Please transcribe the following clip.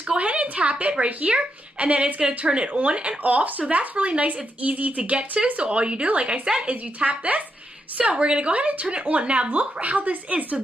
Go ahead and tap it right here, and then it's gonna turn it on and off. So that's really nice. It's easy to get to. So all you do, like I said, is you tap this. So we're gonna go ahead and turn it on. Now look how this is. So